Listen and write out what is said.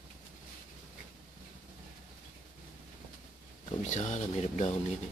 Kok bisa lah mirip daun ini?